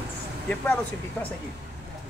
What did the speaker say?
Bien, pues los invito a seguir.